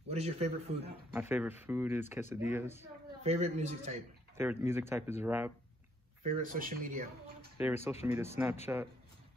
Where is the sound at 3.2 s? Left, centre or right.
Centre.